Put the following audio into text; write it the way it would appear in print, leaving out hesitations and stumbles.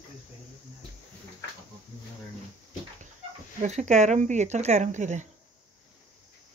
रक्षी carrom भी है, चल कैरम खेलें।